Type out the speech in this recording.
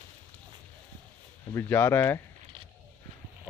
अभी जा रहा है।